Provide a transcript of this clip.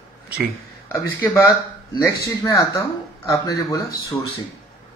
जी। अब इसके बाद नेक्स्ट चीज में आता हूं, आपने जो बोला सोर्सिंग।